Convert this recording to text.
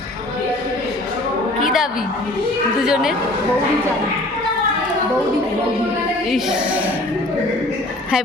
কি দাবি দুজনের? বৌদি চাই, বৌদি, বৌদি। ইস। হ্যাঁ।